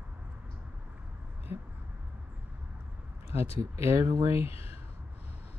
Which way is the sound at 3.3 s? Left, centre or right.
Right.